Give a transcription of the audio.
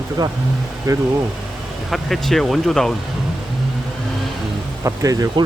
가 그래도 핫해치의 원조다운 답게 이제.